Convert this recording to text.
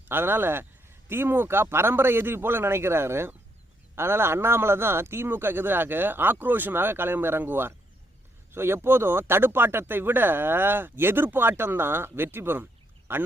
அதனால் திமுக பரம்பரை எதிரி போல நினைக்கிறாரு. அதனால் அண்ணாமலை தான் திமுக எதிராக ஆக்ரோஷமாக களம் இறங்குவார். ஸோ எப்போதும் தடுப்பாட்டத்தை விட எதிர்ப்பாட்டம் தான் வெற்றி பெறும்.